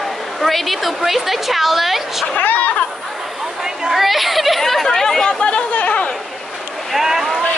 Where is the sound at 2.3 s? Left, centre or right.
Left.